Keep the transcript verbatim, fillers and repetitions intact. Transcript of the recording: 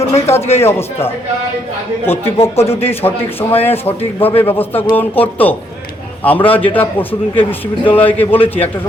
জন্যই তো আজকে এই অবস্থা। কর্তৃপক্ষ যদি সঠিক সময়ে সঠিকভাবে ব্যবস্থা গ্রহণ করত, আমরা যেটা পরশুদিনকে বিশ্ববিদ্যালয়কে বলেছি, একটা।